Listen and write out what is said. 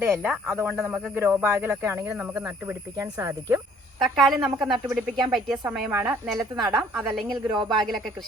അല്ല, അതുകൊണ്ട് നമുക്ക് ഗ്രോ ബാഗിലൊക്കെ ആണെങ്കിലും നമുക്ക് നട്ടുപിടിപ്പിക്കാൻ സാധിക്കും. തക്കാളി നമുക്ക് നട്ടുപിടിപ്പിക്കാൻ പറ്റിയ സമയമാണ്. നിലത്ത് നടാം, അതല്ലെങ്കിൽ ഗ്രോ ബാഗിലൊക്കെ കൃഷി.